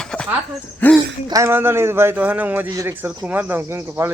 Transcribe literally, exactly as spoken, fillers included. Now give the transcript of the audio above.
કાંઈ વાંધો નહીં ભાઈ, તો હે ને હું હજી જરીક સરખું મારી દઉં, કેમ કે પાલી.